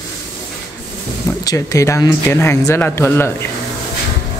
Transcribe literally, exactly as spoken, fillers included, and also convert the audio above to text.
Mọi chuyện thì đang tiến hành rất là thuận lợi.